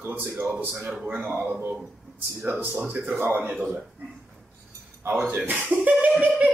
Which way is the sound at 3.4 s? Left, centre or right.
Right.